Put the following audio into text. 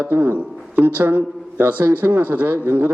부문 인천 야생생명소재 연구도.